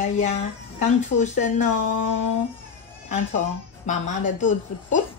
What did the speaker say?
鸭刚出生哦，它从妈妈的肚子不。